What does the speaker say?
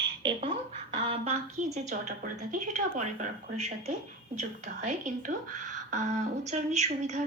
এবং বাকি যে চটা পড়ে থাকে সেটা পরের অক্ষরের সাথে যুক্ত হয়, কিন্তু উচ্চারণের সুবিধার।